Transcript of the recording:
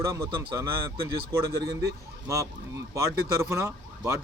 మొత్తం సన్నాహం చేసుకోవడం జరిగింది. మా పార్టీ తరఫున భారతీయ.